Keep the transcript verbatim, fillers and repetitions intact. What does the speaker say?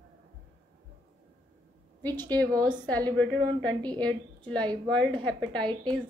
Which day was celebrated on twenty-eighth July? World Hepatitis.